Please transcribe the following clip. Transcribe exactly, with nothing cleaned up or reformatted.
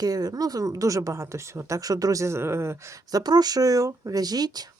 Ну, дуже багато всього. Так що, друзі, запрошую, в'яжіть.